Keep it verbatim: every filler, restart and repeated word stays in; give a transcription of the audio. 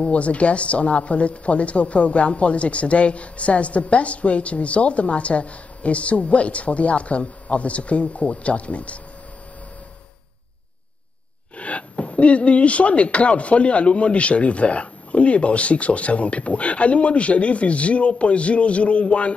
Who was a guest on our polit political program, Politics Today, says the best way to resolve the matter is to wait for the outcome of the Supreme Court judgment. The, the, you saw the crowd following Ali Modu Sheriff there. Only about six or seven people. Ali Modu Sheriff is zero point zero zero one.